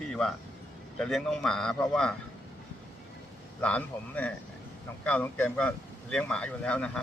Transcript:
ที่ว่า จะเลี้ยงน้องหมา เพราะว่า หลานผมเนี่ยน้องก้าวน้องเกมก็เลี้ยงหมาอยู่แล้วนะฮะ